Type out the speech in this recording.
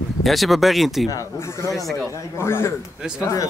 Jij zit bij Berry in het team. Ja, hoeveel wist ik al. Dus van.